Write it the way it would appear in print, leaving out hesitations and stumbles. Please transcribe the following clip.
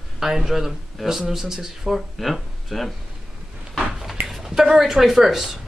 I enjoy them. Yeah. Listen to them since 64. Yeah, same. February 21st.